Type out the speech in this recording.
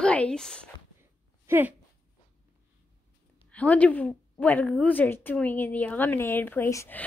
Place. I wonder what Loser's doing in the eliminated place.